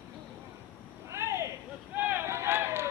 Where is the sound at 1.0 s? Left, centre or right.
Right.